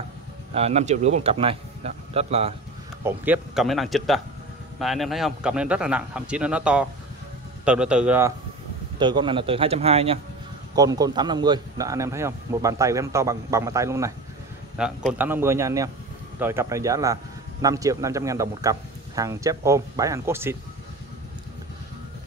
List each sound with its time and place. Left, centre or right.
0.6 s a man's voice: centre
3.0 s speech: centre
9.0 s speech: centre